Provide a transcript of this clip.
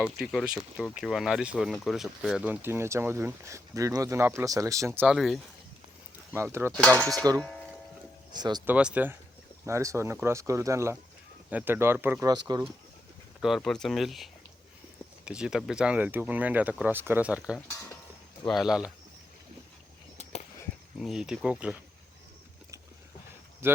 गावठी करू शकतो किंवा नारी सुवर्ण करू शकतो. या दोन तीन याच्यामधून ब्रीडमधून आपलं सिलेक्शन चालू आहे. मला तर वाटतं गावठीच करू, स्वस्त बसत्या. नारी सुवर्ण क्रॉस करू त्यांना, नाही तर डॉर्पर क्रॉस करू. डॉर्परचं मेल, त्याची तब्येत चांगली झाली, ती पण मेंढ्या आता क्रॉस करासारखा व्हायला आला. आणि ती कोकरं. जर.